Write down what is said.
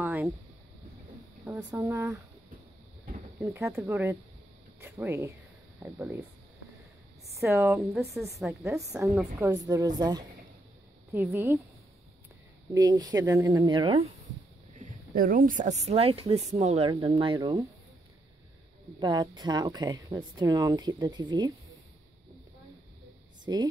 Mine. I was on in category 3, I believe. So this is like this, and of course there is a TV being hidden in the mirror. The rooms are slightly smaller than my room, but okay, let's turn on the TV. See?